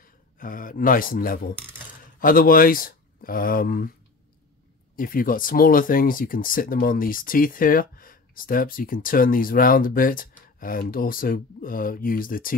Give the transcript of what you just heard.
Nice and level. Otherwise, if you've got smaller things, you can sit them on these teeth here, steps. You can turn these round a bit and also use the